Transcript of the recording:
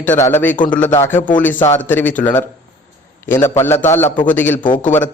அளவை கொண்டுள்ளதாக போலீசார் தெரிவித்துள்ளனர். இந்த பள்ளத்தால் அப்பகுதியில் போக்குவரத்து